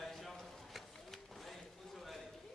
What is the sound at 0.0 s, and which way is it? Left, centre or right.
Run, centre.